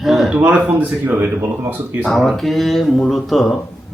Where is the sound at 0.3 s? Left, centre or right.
Right.